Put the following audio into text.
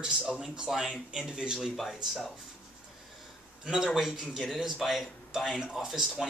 Purchase a Lync client individually by itself. Another way you can get it is by buying Office